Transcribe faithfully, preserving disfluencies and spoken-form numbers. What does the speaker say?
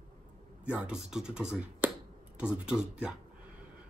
Yeah, it was, it was, it was a, it was, a, it was, yeah.